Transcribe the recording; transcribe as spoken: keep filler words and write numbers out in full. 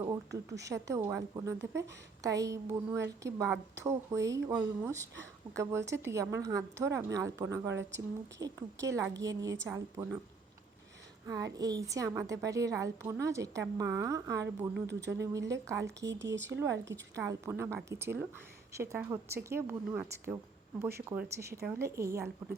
ও টুটুর সাথে ও আলপনা দেবে, তাই বনু আর কি বাধ্য হয়েই অলমোস্ট ওকে বলছে তুই আমার হাত ধর, আমি আলপনা করাচ্ছি। মুখে টুকে লাগিয়ে নিয়েছে আলপনা। আর এই যে আমাদের বাড়ির আলপনা, যেটা মা আর বনু দুজনে মিলে কালকেই দিয়েছিল, আর কিছুটা আলপনা বাকি ছিল, সেটা হচ্ছে গিয়ে বনু আজকেও বসে করেছে, সেটা হলো এই আলপনা।